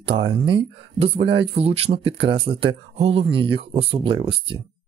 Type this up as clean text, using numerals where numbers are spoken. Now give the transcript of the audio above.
Вітальний дозволяють влучно підкреслити головні їх особливості.